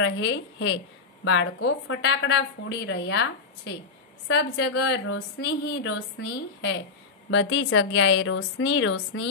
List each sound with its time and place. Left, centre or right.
0.0 s a woman's voice: left